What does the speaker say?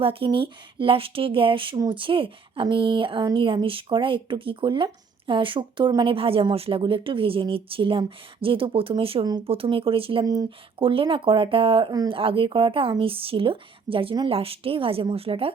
বাকি নেই। লাস্টে গ্যাস মুছে আমি নিরামিষ করা একটু কী করলাম, শুক্তোর মানে ভাজা মশলাগুলো একটু ভেজে নিচ্ছিলাম। যেহেতু প্রথমে প্রথমে করেছিলাম, করলে না কড়াটা, আগের কড়াটা আমিষ ছিল, যার জন্য লাস্টেই ভাজা মশলাটা।